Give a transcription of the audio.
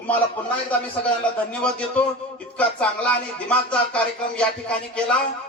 तुम्हाला पुन्हा एकदा मी सगळ्यांना धन्यवाद देतो. इतका चांगला आणि दिमागदार कार्यक्रम या ठिकाणी केला.